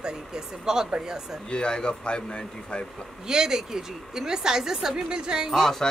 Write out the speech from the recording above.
तरीके से, बहुत बढ़िया सर। ये आएगा 595 का। ये देखिए जी, इनमें साइजेस सभी मिल जाएंगे। हाँ।